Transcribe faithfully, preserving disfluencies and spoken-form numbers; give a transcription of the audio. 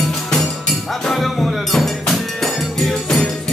A todo mundo do Brasil.